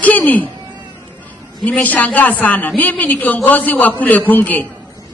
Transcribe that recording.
Lakini nimeshangaa sana, mimi ni kiongozi wa kule bunge.